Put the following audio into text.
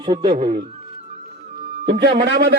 शुद्ध होईल. तुमच्या मनामध्ये.